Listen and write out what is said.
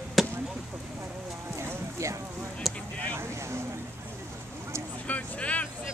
Yeah.